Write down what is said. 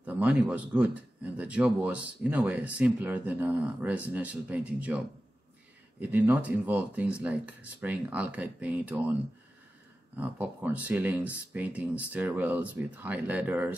The money was good, and the job was, in a way, simpler than a residential painting job. It did not involve things like spraying alkyd paint on popcorn ceilings, painting stairwells with high ladders,